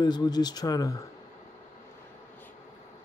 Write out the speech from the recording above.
Is we're just trying to.